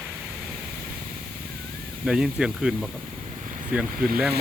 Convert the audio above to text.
ได้ยินเสียงคลื่นบ่ครับ เสียงคลื่นแรง